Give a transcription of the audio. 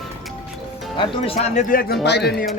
আর তুমি সামনে দুই একজন বাইরে নিও।